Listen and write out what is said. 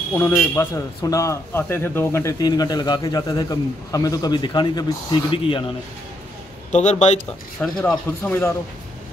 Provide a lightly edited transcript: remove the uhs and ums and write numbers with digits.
उन्होंने बस सुना, आते थे 2 घंटे 3 घंटे लगा के जाते थे, हमें तो कभी दिखा नहीं कभी ठीक भी किया उन्होंने। तो अगर बाई सर फिर आप खुद समझदार हो।